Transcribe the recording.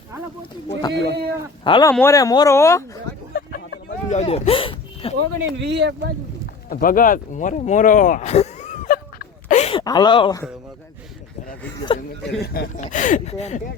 હાલો મોરે મોરો હો. 19 20 એક બાજુ. ભગત મોરે મોરો. હાલો.